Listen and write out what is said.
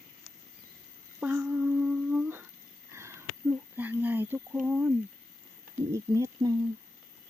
ป๊า ลูกอย่างใหญ่ทุกคน มีอีกเม็ดหนึ่ง